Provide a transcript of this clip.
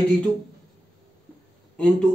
D2 into.